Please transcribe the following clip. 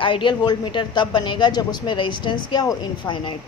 Ideal volt meter तब बनेगा जब उसमें रेजिस्टेंस क्या हो, इनफाइनाइट।